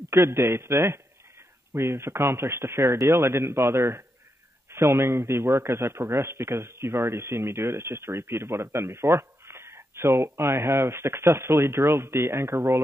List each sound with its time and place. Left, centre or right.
0.1 s a man's voice: right